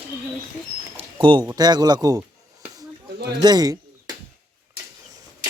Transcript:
কো টাকাগুলা কো দেখি।